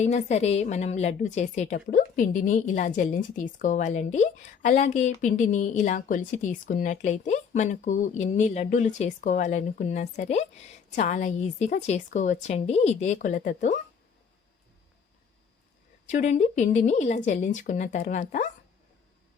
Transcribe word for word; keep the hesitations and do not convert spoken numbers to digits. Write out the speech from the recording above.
అయినా సరే మనం లడ్డు చేసేటప్పుడు పిండిని ఇలా జల్లించి తీసుకోవాలండి. అలాగే పిండిని ఇలా కొలిచి తీసుకున్నట్లయితే మనకు ఎన్ని లడ్డూలు చేసుకోవాలనుకున్నా సరే చాలా ఈజీగా చేసుకోవచ్చండి ఇదే కొలతతో. చూడండి, పిండిని ఇలా జల్లించుకున్న తర్వాత.